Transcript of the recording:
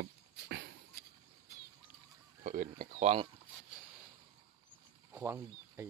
เขาเอิ้นคลองไอ้